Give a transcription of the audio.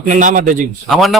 আপনার নাম আর ডেজিগনেশন? আমার নাম।